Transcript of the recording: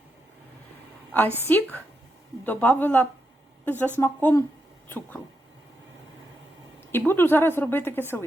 А сік додала за смаком цукру. І буду зараз робити киселицю.